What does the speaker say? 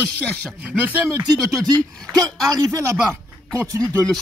Cherche. Le Seigneur me dit de te dire que arrivé là-bas, continue de le